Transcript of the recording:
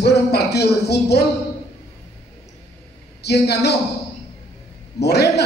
Fuera un partido de fútbol, ¿quién ganó? Morena.